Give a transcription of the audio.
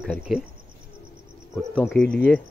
करके कुत्तों के लिए।